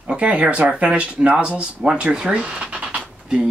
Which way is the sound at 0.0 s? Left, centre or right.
Right.